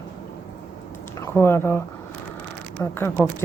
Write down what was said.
အခုကတော့ကကော။